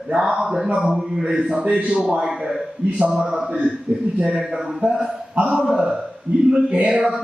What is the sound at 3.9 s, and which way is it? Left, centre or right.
Speech, right.